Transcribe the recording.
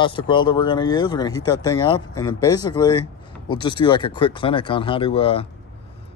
Plastic welder we're gonna use. We're gonna heat that thing up, and then basically we'll just do like a quick clinic on how to